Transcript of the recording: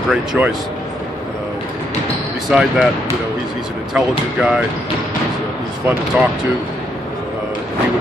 Great choice. Beside that, you know, he's an intelligent guy. He's fun to talk to. He would